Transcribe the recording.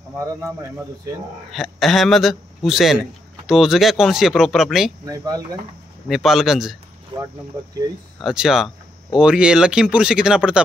हमारा नाम अहमद हुसैन। अहमद हुसैन। तो जगह कौन सी है प्रॉपर अपनी? नेपालगंज। Nepalganj, ward number 23। अच्छा, और ये लखीमपुर से कितना पड़ता है?